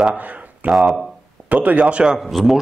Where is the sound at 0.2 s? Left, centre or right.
Right.